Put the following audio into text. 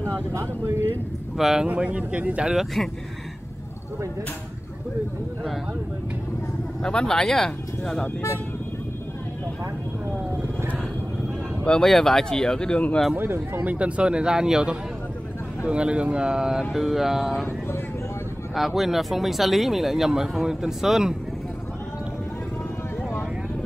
Vâng, 10.000 kiểu gì chả được. Vâng. Đang bán vải nhá. Bây giờ tí đây. Vâng, bây giờ vải chỉ ở cái đường mỗi đường Phong Minh Tân Sơn này ra nhiều thôi. Đường này là đường từ quên là Phong Minh Sa Lý, mình lại nhầm ở Phong Minh Tân Sơn.